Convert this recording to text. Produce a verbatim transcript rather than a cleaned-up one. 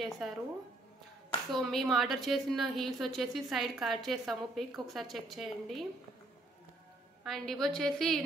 చేశారు. సో మేము ఆర్డర్ చేసిన హీల్స్ వచ్చేసి సైడ్ కార్డ్ చేసాము, పిక్ ఒకసారి చెక్ చేయండి. అండ్ ఇవి వచ్చేసి.